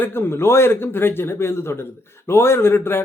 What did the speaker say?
லோயருக்கும் பிரச்சனை பேருந்து தொடருது. லோயர் விரட்டுறார்.